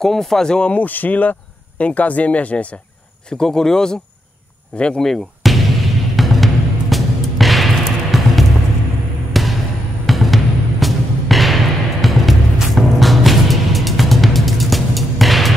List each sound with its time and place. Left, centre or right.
0.0 s speech: centre
0.7 s speech: left
3.3 s speech: centre
4.7 s speech: left
5.0 s music: centre